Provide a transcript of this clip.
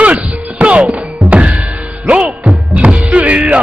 Lo. Lo. Iya.